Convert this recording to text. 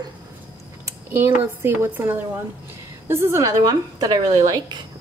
And let's see what's another one. This is another one that I really like.